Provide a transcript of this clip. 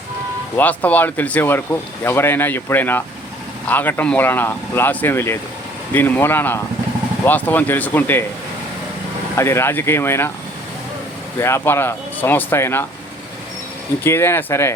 వాస్తవాలు తెలిసే వరకు ఎవరైనా ఎప్పుడైనా ఆగటం మూలాన లాస్ ఏమీ లేదు. దీని మూలాన వాస్తవం తెలుసుకుంటే అది రాజకీయమైన, వ్యాపార సంస్థ అయినా, ఇంకేదైనా సరే.